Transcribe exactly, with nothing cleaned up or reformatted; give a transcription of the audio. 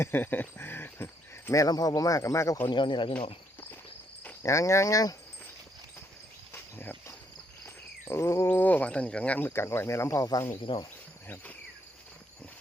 แม่ลำพอบ่มากกับมากกับข้าวเหนียวนี่แหละพี่น้อง ยังยังยัง นี่ครับ โอ้มาทางนี้ก็งามเหมือนกันอ้อยแม่ลำพอฟังนี่พี่น้องนะครับ